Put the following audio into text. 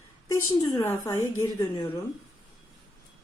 5. zürafaya geri dönüyorum.